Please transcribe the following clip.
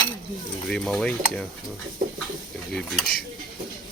Дві маленькі і дві більші.